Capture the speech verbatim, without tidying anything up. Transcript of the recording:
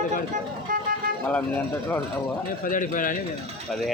మళ్ళీ మీ అంతట్లో ఉన్నావు? పదిహేడు పైన. పదిహేడు.